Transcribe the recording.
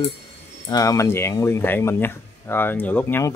mạnh dạn liên hệ mình nha. Rồi nhiều lúc nhắn.